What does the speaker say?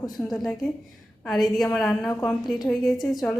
খুব সুন্দর লাগে। আর এইদিকে আমার রান্নাও কমপ্লিট হয়ে গেছে। চলো।